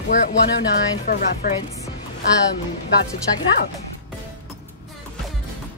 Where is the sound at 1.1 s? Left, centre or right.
Left.